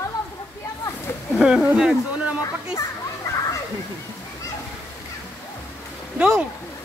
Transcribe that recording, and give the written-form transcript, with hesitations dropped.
Nagsuno na mga pakis. Dong!